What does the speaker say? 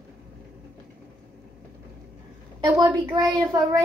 It would be great if a